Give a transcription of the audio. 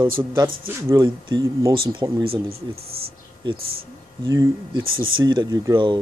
So that's really the most important reason is it's the seed that you grow.